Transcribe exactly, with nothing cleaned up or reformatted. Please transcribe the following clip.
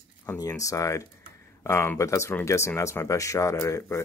on the inside. Um, but that's what I'm guessing. That's my best shot at it. But